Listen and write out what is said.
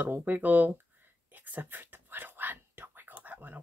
Little wiggle, except for the little one. Don't wiggle that one.